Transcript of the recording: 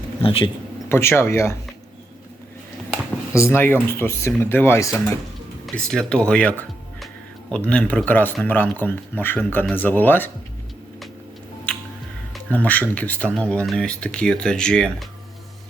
Значить, почав я знайомство з цими девайсами після того, як одним прекрасним ранком машинка не завелась. На машинці встановлений ось такий от AGM.